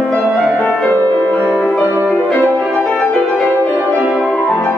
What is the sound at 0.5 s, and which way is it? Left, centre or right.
Music, left.